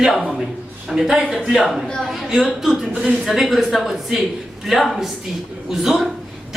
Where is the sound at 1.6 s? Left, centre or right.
Centre.